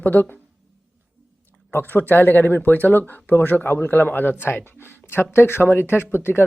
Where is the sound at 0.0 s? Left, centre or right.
Left.